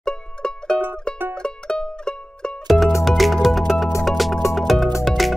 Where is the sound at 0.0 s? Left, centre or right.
Centre.